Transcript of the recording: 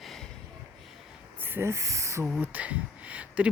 Це суд.